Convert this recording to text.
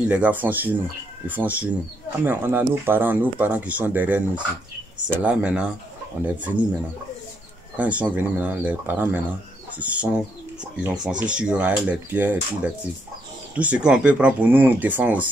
Les gars font sur nous, ils font sur nous. Ah mais on a nos parents qui sont derrière nous ici. C'est là maintenant, on est venu maintenant. Quand ils sont venus maintenant, les parents maintenant, ils ont foncé sur les pierres et puis les tirs. Tout ce qu'on peut prendre pour nous défendre aussi.